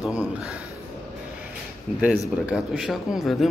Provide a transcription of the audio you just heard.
Domnul dezbrăcatul și acum vedem.